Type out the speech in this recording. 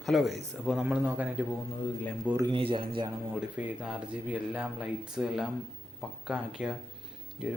Hello guys, അപ്പോൾ നമ്മൾ നോക്കാനായിട്ട് പോകുന്നത് ലംബോർഗിനി ചലഞ്ചാണ്. മോഡിഫൈ ചെയ്ത RGB എല്ലാം ലൈറ്റ്സ് എല്ലാം പക്ക ആക്കിയ ഈ ഒരു